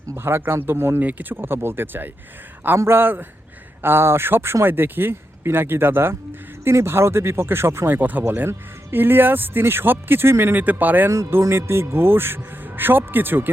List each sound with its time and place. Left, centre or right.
0.1 s speech: right
11.1 s speech: right